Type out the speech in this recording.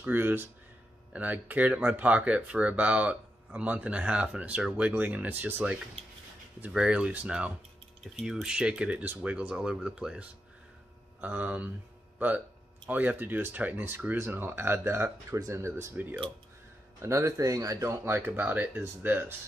Screws, and I carried it in my pocket for about a month and a half, and it started wiggling, and it's just like, it's very loose now. If you shake it, it just wiggles all over the place. But all you have to do is tighten these screws, and I'll add that towards the end of this video. Another thing I don't like about it is this.